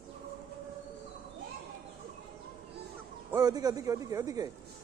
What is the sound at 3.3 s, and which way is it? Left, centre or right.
A man's voice, centre.